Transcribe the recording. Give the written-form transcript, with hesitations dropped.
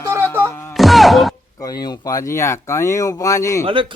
તો રહેતો. કઈ ઉપાજી, આ કઈ ઉપાજી. મને.